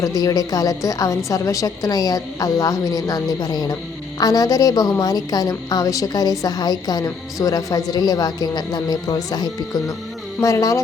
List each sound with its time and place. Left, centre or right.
0.0 s a woman's voice: left
10.4 s speech: left